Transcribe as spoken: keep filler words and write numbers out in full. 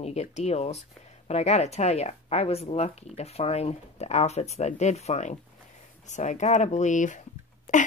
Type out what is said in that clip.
You get deals. But I gotta tell you, I was lucky to find the outfits that I did find. So I gotta believe.